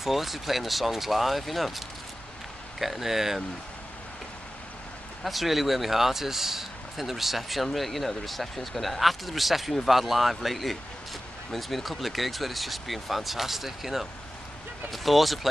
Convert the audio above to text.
Forward to playing the songs live, you know. Getting that's really where my heart is. I think the reception, really, you know, the reception's going to, after the reception we've had live lately, I mean, there's been a couple of gigs where it's just been fantastic, you know. But the thought of playing